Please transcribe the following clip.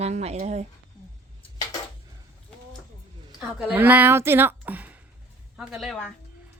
นางใหม่เลยเฮ้ย เอากันเลย มันหนาวติเนาะ เอากันเลยว่า